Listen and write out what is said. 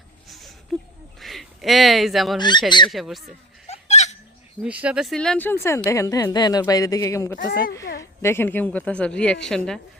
এই যে আমার মিশারি এসে পড়ছে। মিশ্রাতে ছিলেন শুনছেন? দেখেন দেখেন দেখেন, ওর বাইরে দেখে কেমন করতেছে, দেখেন কেমন করতেছে রিয়াকশনটা।